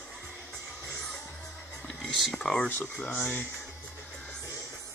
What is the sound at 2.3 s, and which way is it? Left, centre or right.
Speech, centre.